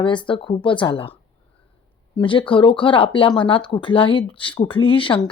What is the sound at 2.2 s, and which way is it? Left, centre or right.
Speech, left.